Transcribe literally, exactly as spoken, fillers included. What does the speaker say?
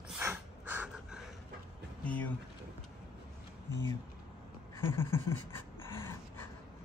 You. You.